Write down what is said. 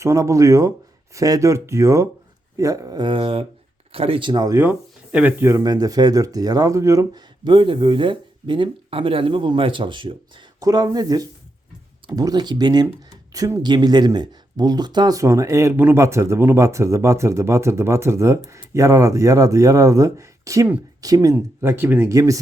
Sonra buluyor. F4 diyor. Ya, kare içine alıyor. Evet diyorum, ben de F4'te yer aldı diyorum. Böyle böyle benim amiralimi bulmaya çalışıyor. Kural nedir? Buradaki benim tüm gemilerimi bulduktan sonra eğer bunu batırdı, bunu batırdı, batırdı, batırdı, batırdı, yaraladı, yaradı, yaraladı. Kim kimin rakibinin gemisi